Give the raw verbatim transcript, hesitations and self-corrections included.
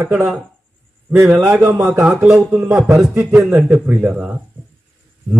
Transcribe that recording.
అక్కడ మేము ఎలాగా మాకు ఆకలి అవుతుంది, మా పరిస్థితి ఏంటంటే ప్రియులారా.